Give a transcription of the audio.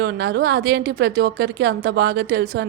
ఉన్నారు. అదేంటి ప్రతి ఒక్కరికి అంత బాగా తెలుసు అని.